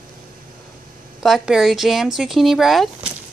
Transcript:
Blackberry jam zucchini bread.